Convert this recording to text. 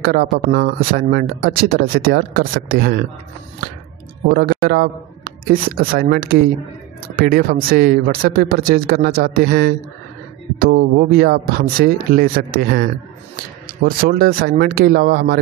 कर आप अपना असाइनमेंट अच्छी तरह से तैयार कर सकते हैं। और अगर आप इस असाइनमेंट की PDF हमसे व्हाट्सएप पे परचेज करना चाहते हैं तो वो भी आप हमसे ले सकते हैं। और सोल्ड असाइनमेंट के अलावा हमारे